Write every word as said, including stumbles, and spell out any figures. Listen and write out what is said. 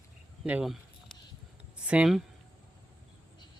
দেখুন, সেম।